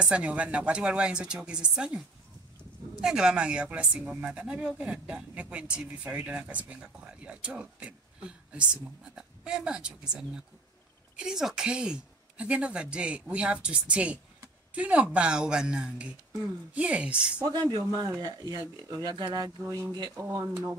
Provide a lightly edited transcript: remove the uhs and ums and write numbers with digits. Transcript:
Ssanyu oba nnaku, ate waliwo ayinza okyogeza essanyu. Nange maama wange yakula single mother, nabyogera dda ne ku NTV, Farida Nakazibwe nga kwali. I told them I single mother. Wemba nkyogeza nnaku, it is okay. At the end of the day, we have to stay, tulina obbaawo bannange. Yes. Wagambye omaawe oyagala going on.